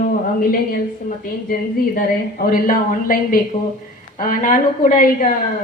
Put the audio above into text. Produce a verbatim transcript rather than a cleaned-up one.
Millennials ಮತ್ತು ಏನು Gen Z ಇದ್ದಾರೆ, ಅವರೆಲ್ಲ ಆನ್ಲೈನ್ ಬೇಕು. ಆ, ನಾನು ಕೂಡ ಈಗ.